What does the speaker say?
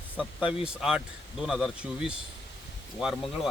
27/8/2024, वार मंगळवार.